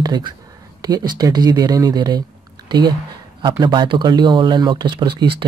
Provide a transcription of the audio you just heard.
Tricks, ठीक है, strategy they रहे नहीं दे रहे, ठीक है। आपने बाय तो कर लिया online mock test पर उसकी।